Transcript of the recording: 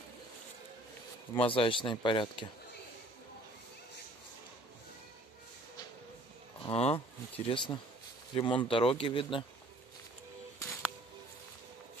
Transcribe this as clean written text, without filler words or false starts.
В мозаичном порядке. А, интересно. Ремонт дороги видно.